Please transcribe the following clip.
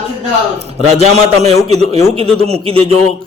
રજામાં તમે એવું કીધું હતું મૂકી દેજો.